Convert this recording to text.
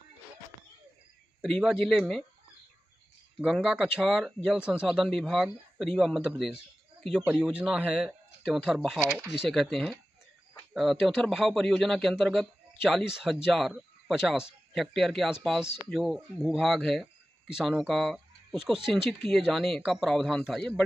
रीवा जिले में गंगा कछार जल संसाधन विभाग रीवा मध्य प्रदेश की जो परियोजना है त्योंथर बहाव जिसे कहते हैं, त्योंथर बहाव परियोजना के अंतर्गत 40,050 हेक्टेयर के आसपास जो भूभाग है किसानों का, उसको सिंचित किए जाने का प्रावधान था। ये बड़े।